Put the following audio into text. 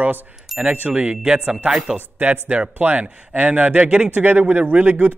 and actually get some titles. That's their plan. And they're getting together with a really good